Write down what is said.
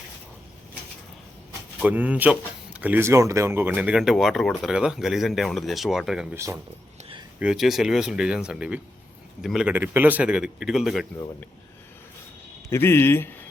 కొంచెం గలీజ్గా ఉంటుంది అనుకోకండి, ఎందుకంటే వాటర్ కొడతారు కదా, గలీజ్ అంటే ఉండదు, జస్ట్ వాటర్ కనిపిస్తూ ఉంటుంది. ఇవి వచ్చేసి ఎలివేషన్ డిజైన్స్ అండి. ఇవి దిమ్మెలు కట్టారు, పిల్లర్స్ అయితే కదా, ఇటుకలతో కట్టినవి అవన్నీ. ఇది.